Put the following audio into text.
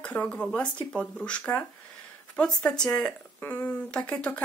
Krok v oblasti podbruška. V podstate takéto